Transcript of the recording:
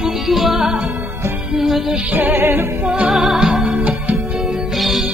Pour toi, ne te gêne pas.